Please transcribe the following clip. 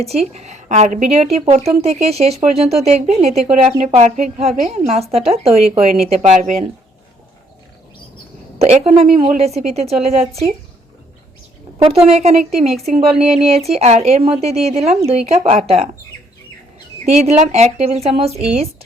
আর ভিডিওটি প্রথম থেকে শেষ পর্যন্ত দেখবেন, এতে করে আপনি পারফেক্টভাবে নাস্তাটা তৈরি করে নিতে পারবেন। তো এখন আমি মূল রেসিপিতে চলে যাচ্ছি। প্রথমে এখানে একটি মিক্সিং বল নিয়ে নিয়েছি, আর এর মধ্যে দিয়ে দিলাম 2 কাপ আটা, দিয়ে দিলাম 1 টেবিল চামচ ইস্ট।